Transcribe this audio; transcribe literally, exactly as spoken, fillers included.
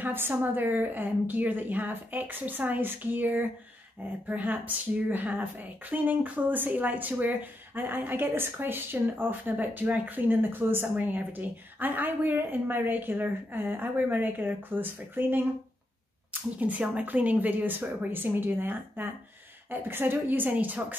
Have some other um, gear that you have, exercise gear, uh, perhaps you have uh, cleaning clothes that you like to wear. And I, I get this question often about, do I clean in the clothes I'm wearing every day? I, I wear in my regular, uh, I wear my regular clothes for cleaning. You can see all my cleaning videos where, where you see me doing that, that uh, because I don't use any toxic